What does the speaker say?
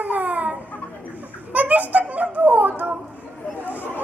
Мене. Я більш так не буду.